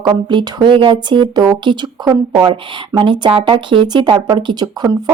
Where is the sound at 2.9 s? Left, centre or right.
Right.